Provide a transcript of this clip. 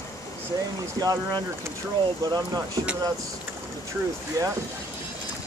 Saying he's got her under control, but I'm not sure that's the truth yet.